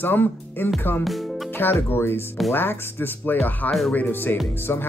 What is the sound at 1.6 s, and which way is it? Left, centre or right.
Speech, left.